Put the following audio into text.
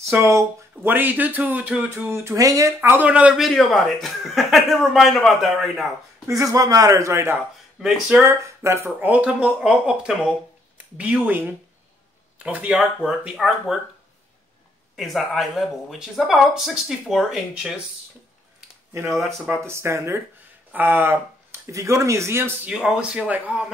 So what do you do to hang it? I'll do another video about it. Never mind about that right now. This is what matters right now. Make sure that for optimal viewing of the artwork is at eye level, which is about 64 inches. You know, that's about the standard. If you go to museums, you always feel like, oh